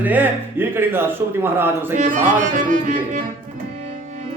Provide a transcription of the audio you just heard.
ಈ ಕಡೆಯಿಂದ ಅಶ್ವಪತಿ ಮಹಾರಾಜನ ಸಹಿತ ಸಾಗರ.